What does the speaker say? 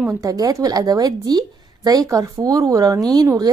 المنتجات والأدوات دي زي كارفور ورنين وغيرها.